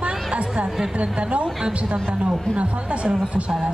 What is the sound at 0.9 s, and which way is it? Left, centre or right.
A woman's voice, right.